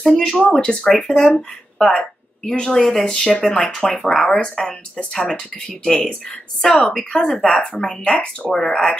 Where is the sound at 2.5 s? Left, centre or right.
Centre.